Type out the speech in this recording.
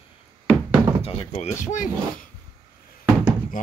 Does it go this way? No.